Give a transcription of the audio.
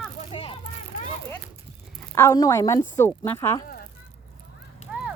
เอาหน่วยมันสุกนะคะ